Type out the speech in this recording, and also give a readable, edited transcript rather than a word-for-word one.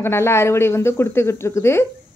நல்லா அறுவடை வந்து கொடுத்துக்கிட்டு இருக்குது.